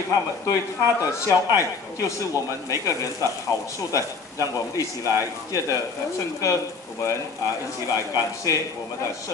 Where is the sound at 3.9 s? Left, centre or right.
Left.